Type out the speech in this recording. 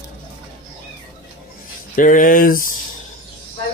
There it is.